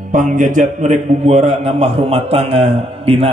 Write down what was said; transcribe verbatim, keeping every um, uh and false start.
Pangjajap nu rek bubuara ngamah rumah tangga dina.